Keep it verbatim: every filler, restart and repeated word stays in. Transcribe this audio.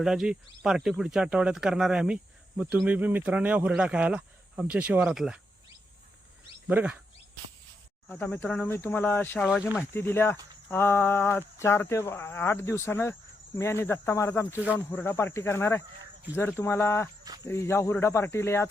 हुरडाची party पुढच्या आठवड्यात करणार आहे आम्ही. मग तुम्ही बी मित्रांनो या हुरडा खायला आमच्या शिवारातला, बरं का. आता मित्रांनो, मी तुम्हाला शाळवाची माहिती दिल्या. आ, चार ते आठ दिवसानं मी आणि दत्ता महाराज आमचे जाऊन हुरडा पार्टी करणार आहे. जर तुम्हाला या हुरडा पार्टीला याच.